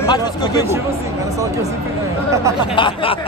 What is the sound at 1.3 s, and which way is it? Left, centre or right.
Speech, centre.